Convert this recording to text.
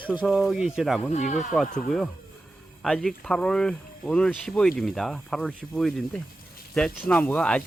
추석이 지나면 익을 것 같고요. 아직 8월, 오늘 15일입니다. 8월 15일인데 대추나무가 아직